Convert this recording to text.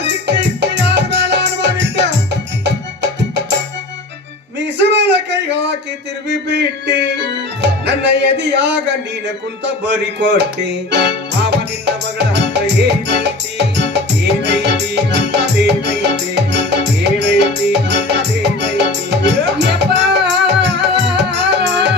ಸಿಕ್ಕಿ ಯಾರ ಮೇಲೆ ಅನುಮಾನ ಇಟ್ಟ? ಮೀಸು ಮೇಲೆ ಕೈ ಹಾಕಿ ತಿರುವಿ ಬಿಟ್ಟಿ, ನನ್ನ ಎದೆಯಾಗ ನೀನ ಕುಂತ ಬರಿ ಕೊಟ್ಟಿ. ಮಾವ, ನಿನ್ನ ಮಗಳ ಹತ್ರ ಏನೈತಿ, ಏನೈತಿ ಅಂತದೇನೈತಿ, ಏನೈತಿ ಅಂತದೇನೈತಿ? ಯಪ್ಪ.